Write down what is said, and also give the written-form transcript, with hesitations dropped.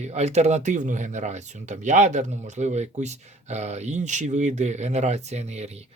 альтернативну генерацію, ну, там ядерну, можливо, якісь інші види генерації енергії.